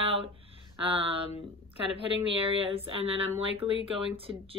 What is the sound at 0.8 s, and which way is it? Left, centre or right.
Speech, centre.